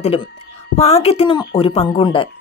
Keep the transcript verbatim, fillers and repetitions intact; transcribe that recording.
അതിലും ഭാഗ്യത്തിനും ഒരു പങ്കുണ്ട്.